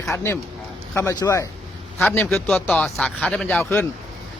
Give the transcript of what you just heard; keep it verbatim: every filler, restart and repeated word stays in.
คลัตช์นิ่มเข้ามาช่วยคลัตช์นิ่มคือตัวต่อสากคลัตช์ให้มันยาวขึ้น